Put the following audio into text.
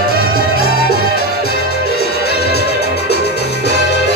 (no speech)